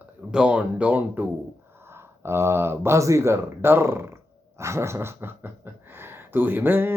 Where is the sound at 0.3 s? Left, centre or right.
Centre.